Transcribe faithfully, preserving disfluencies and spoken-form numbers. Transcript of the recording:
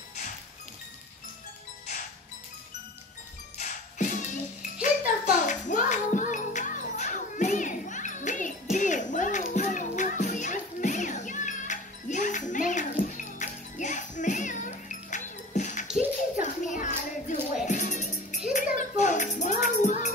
Hit the folks. Whoa, whoa, whoa, oh, man. Man, yeah, whoa, whoa, whoa. Yes, ma'am. Yes, ma'am. Yes, ma'am. Kiki taught me how to do it. Hit the folks. Whoa, whoa.